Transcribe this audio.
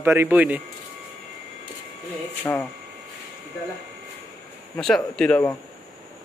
Berapa ribu ini? Ini? Oh. Tidak lah. Masa tidak, Bang?